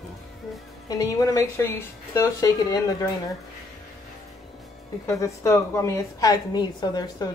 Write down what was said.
And then you want to make sure you still shake it in the drainer because it's still, I mean, it's packed meat, so there's still